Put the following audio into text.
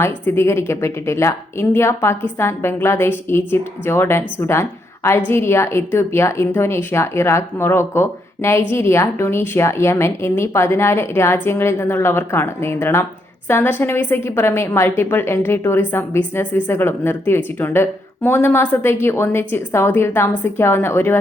സ്ഥിരീകരിക്കപ്പെട്ടിട്ടില്ല. India, Pakistan, Bangladesh, Egypt, Jordan, Sudan, Algeria, Ethiopia, Indonesia, Iraq, Morocco, Nigeria, Tunisia, Yemen എന്നീ 14 രാജ്യങ്ങളിൽ നിന്നുള്ളവർക്കാണ് നിയന്ത്രണം. സന്ദർശന വിസയ്ക്ക് പുറമെ multiple entry tourism, business വിസകളും നിർത്തിവച്ചിട്ടുണ്ട്. 3 മാസത്തേക്ക് ഒന്നിച്ച് സൗദിയിൽ താമസിക്കാവുന്ന ഒരു